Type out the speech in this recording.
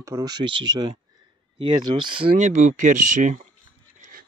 Poruszyć, że Jezus nie był pierwszy.